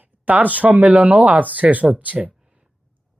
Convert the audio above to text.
তার সম্মেলনও আজ শেষ হচ্ছে।